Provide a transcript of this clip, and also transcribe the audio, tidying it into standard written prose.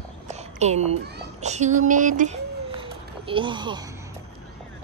And humid.